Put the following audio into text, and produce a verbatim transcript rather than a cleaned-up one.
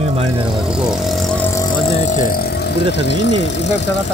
많이 내려가지고 완전 이렇게 물이 다 차죠. Ini.